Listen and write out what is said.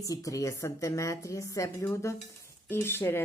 33 см це блюдо і ширина.